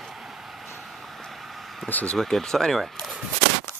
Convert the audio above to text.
This is wicked. So anyway.